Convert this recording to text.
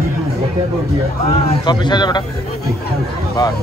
सब पीछे जा बेटा, बस।